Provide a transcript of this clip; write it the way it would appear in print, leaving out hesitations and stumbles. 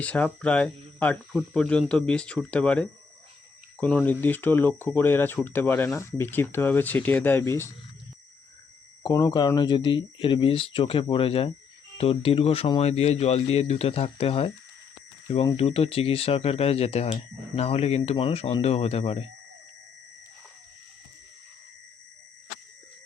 সাপ প্রায় 8 ফুট পর্যন্ত বিষ ছুটতে পারে। কোনো নির্দিষ্ট লক্ষ্য করে এরা ছুটতে পারে না, বিক্ষিপ্তভাবে ছিটিয়ে দেয় বিষ। কোনো কারণে যদি এর বিষ চোখে পড়ে যায় তো দীর্ঘ সময় দিয়ে জল দিয়ে ধুতে থাকতে হয় এবং দ্রুত চিকিৎসকের কাছে যেতে হয়, না হলে কিন্তু মানুষ অন্ধও হতে পারে।